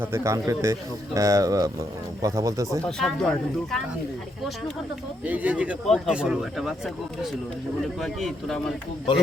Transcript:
সাথে কান পেতে কথা বলতেছে। এই যে কোপ দিছিল, একটা বাচ্চা কোপ দিছিল, বলে কয় কি তোরা আমার কোপ।